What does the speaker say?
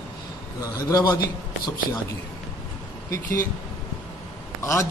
हैदराबादी सबसे आगे है। देखिए, आज।